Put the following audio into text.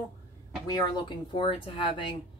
We are looking forward to having